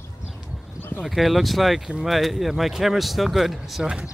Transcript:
Okay, looks like my camera's still good, so.